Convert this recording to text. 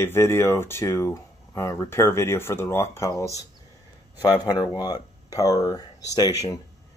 A video to repair video for the Rockpals 500 watt power station.